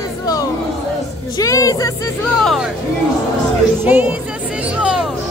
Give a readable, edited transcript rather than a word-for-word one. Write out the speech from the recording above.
Is Lord. Jesus is Lord. Jesus is Lord. Jesus is Lord.